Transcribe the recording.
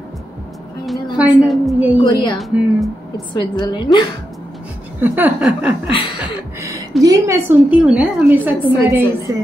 Final यही। Korea. It's Switzerland. ये मैं सुनती हूँ ना हमेशा तुम्हारे इस।